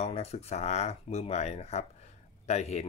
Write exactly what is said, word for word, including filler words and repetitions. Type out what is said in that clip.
องนักศึกษามือใหม่นะครับ ได้เห็น